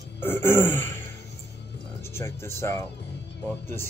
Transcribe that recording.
Let's check this out. Bought this.